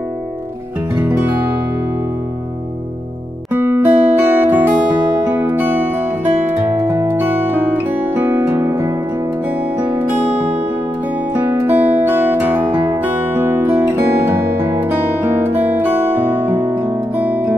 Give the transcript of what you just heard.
(no speech)